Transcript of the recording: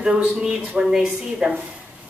Those needs when they see them.